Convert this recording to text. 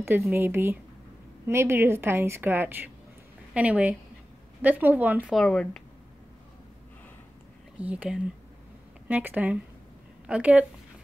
Maybe. Maybe just a tiny scratch. Anyway, let's move on forward. Again. Next time, I'll get.